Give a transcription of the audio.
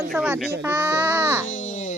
สวัสดีค่ะ